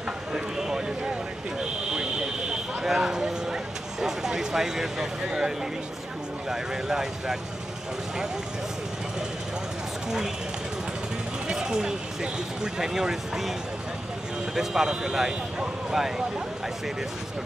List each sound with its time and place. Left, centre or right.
0.3 s a sound: centre
2.8 s vehicle: centre
6.5 s speech: centre
10.0 s speech: centre
11.4 s speech: centre